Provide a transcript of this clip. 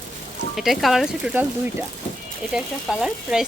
এটার কালার আছে টোটাল দুইটা। এটা একটা কালার, প্রাইস।